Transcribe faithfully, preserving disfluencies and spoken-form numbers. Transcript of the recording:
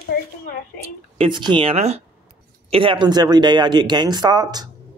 First and last name? It's Kiana. It happens every day. I get gang stalked.